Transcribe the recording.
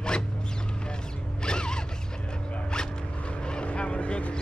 Hammer good.